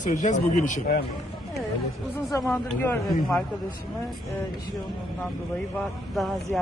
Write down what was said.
Söyleyeceğiz bugün için. Evet, uzun zamandır görmüyordum arkadaşımı. İş yoğunluğundan dolayı daha ziyade.